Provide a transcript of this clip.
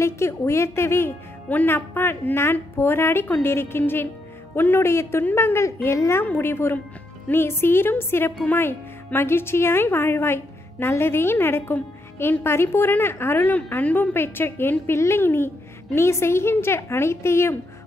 நிலைக்கு உயர்த்தவே உன் அப்பா நான் போராடி கொண்டிருக்கின்றேன். உன்னுடைய துன்பங்கள் எல்லாம் முடிவுறும். நீ சீரும் சிறப்புமாய் மகிழ்ச்சியாய் வாழ்வாய். நல்லதே நடக்கும். என் பரிபூரண அருளும் அன்பும் பெற்ற என் பிள்ளை நீ. நீ செய்கின்ற அனைத்தையும்